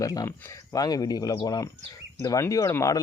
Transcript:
பெறலாம். வாங்க வீடியோக்குள்ளே போகலாம். இந்த வண்டியோட மாடல்.